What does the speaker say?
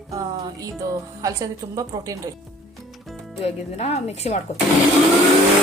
ಇದು ಅಲಸಂದೆ ತುಂಬ ಪ್ರೋಟೀನ್ ರಿಚ್. ಇವಾಗ ಇದನ್ನು ಮಿಕ್ಸಿ ಮಾಡ್ಕೊತೀನಿ.